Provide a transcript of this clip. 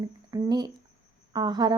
అన్ని ఆహార.